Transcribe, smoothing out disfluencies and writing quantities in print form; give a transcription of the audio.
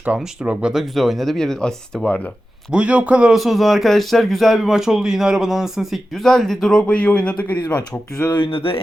Kalmış. Drogba da güzel oynadı. Bir asisti vardı. Bu video bu kadar olsun o zaman arkadaşlar. Güzel bir maç oldu. Yine arabanın anasını sik. Güzeldi. Drogba iyi oynadı. Griezmann çok güzel oynadı.